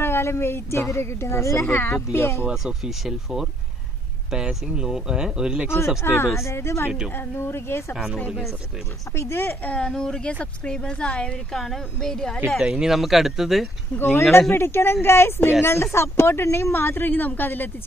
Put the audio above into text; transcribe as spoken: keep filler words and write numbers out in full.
കാലം വെയിറ്റ് ചെയ്തിട്ട് കിട്ടി. നല്ല happy. Official for passing ഒരു ലക്ഷം സബ്സ്ക്രൈബേഴ്സ്. അതായത് വൺ- നൂറ് കെ നൂറ് K subscribers. Subscribers. അപ്പൊ ഇത് ആ, നൂറ് കെ സബ്സ്ക്രൈബേഴ്സ് ആയവർക്കാണ് വരിക അല്ലെ? കിട്ടുക. ഇനി നമുക്ക് അടുത്തത് ഗോൾഡൻ പിടിക്കണം ഗൈസ്. നിങ്ങളുടെ സപ്പോർട്ട് ഉണ്ടെങ്കിൽ മാത്രം ഇനി നമുക്ക് അതിലെത്തിച്ച്.